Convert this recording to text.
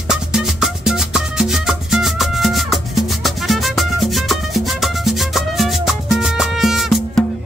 (no speech)